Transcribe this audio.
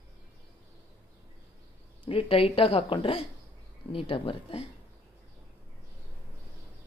ನೋಡಿ, ಟೈಟಾಗಿ ಹಾಕ್ಕೊಂಡ್ರೆ ನೀಟಾಗಿ ಬರುತ್ತೆ.